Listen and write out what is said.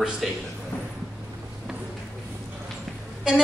Statement. In the